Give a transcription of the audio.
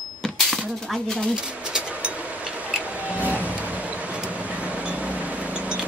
चलो तो आज देता नहीं।